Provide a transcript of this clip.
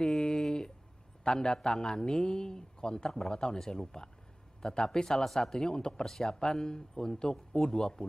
Ditandatangani kontrak berapa tahun ya saya lupa. Tetapi salah satunya untuk persiapan untuk U20.